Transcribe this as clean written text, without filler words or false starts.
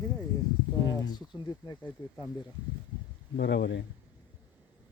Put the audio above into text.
हे काय हे? सुचून देत नाही काय ते तांबेरा. बरोबर आहे.